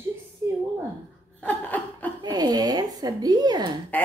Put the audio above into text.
Dirceula. É, sabia?